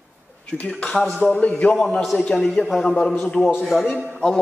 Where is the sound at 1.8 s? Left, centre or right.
Centre.